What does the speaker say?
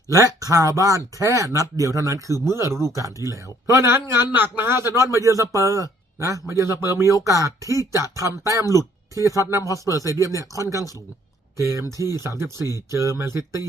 และคาบ้านแค่นัดเดียวเท่านั้นคือเมื่อฤดูกาลที่แล้ว เพราะนั้นงานหนักนะฮะอาร์เซนอลมาเยือนสเปอร์นะมาเยือนสเปอร์มีโอกาสที่จะทำแต้มหลุดที่ท็อตแนมฮอตสเปอร์สเตเดียมเนี่ยค่อนข้างสูง เกมที่ 34 เจอแมนซิตี้